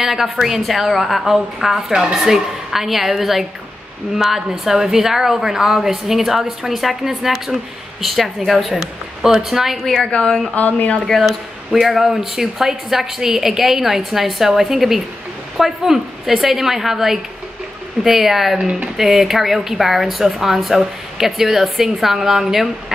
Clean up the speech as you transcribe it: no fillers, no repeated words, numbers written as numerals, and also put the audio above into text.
And I got free into Elrow after, obviously, and yeah, it was like madness. So if you are over in August, I think it's August 22nd is the next one, you should definitely go to it. But tonight we are going, all me and all the girls, we are going to Pikes. It's actually a gay night tonight, so I think it'd be quite fun. They say they might have like the karaoke bar and stuff on, so get to do a little sing song along, you know.